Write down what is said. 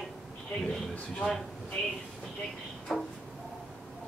6 Nee, aber das ist 1 8 6.